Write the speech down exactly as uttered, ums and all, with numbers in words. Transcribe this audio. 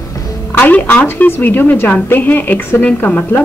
आइए आज की इस वीडियो में जानते हैं एक्सीलेंट का मतलब।